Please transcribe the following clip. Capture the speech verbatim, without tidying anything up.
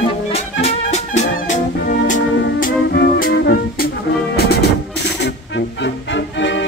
(no speech)